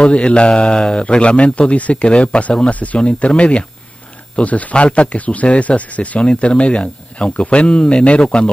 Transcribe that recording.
El reglamento dice que debe pasar una sesión intermedia. Entonces falta que suceda esa sesión intermedia, aunque fue en enero cuando